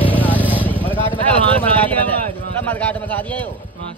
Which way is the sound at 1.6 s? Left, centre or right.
Centre.